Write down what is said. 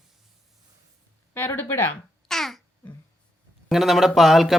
വേറെ ഉടുപ്പിടാം. അങ്ങനെ നമ്മുടെ പാൽക്കപ്പ.